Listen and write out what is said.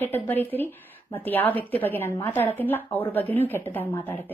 ಕೆಟ್ಟದ್ ಬರೀತೀರಿ, ಮತ್ತೆ ಯಾವ ವ್ಯಕ್ತಿ ಬಗ್ಗೆ ನಾನು ಮಾತಾಡತ್ತೀನಿಲ್ಲ ಅವ್ರ ಬಗ್ಗೆನೂ ಕೆಟ್ಟದಾಗಿ ಮಾತಾಡ್ತೀರಿ.